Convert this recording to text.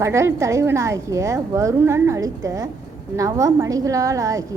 கடல் தலைவனாகிய வருணன் அளித்த நவமணிகளாலாகிய.